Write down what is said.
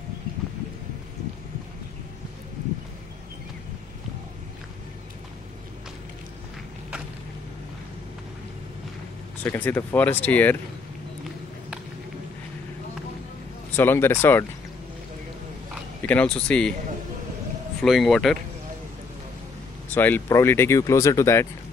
So you can see the forest here. So along the resort, you can also see flowing water. So I'll probably take you closer to that.